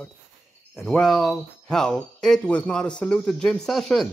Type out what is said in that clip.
And well, hell, it was not a saluted gym session.